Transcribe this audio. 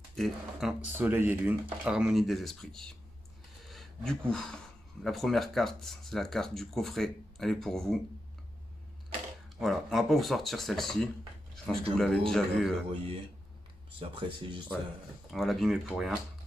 Et un Soleil et Lune, Harmonie des Esprits. Du coup, la première carte, c'est la carte du coffret. Elle est pour vous. Voilà, on va pas vous sortir celle-ci. Je pense que vous l'avez déjà vu. Vous voyez. Après, c'est juste. Ouais, on va l'abîmer pour rien.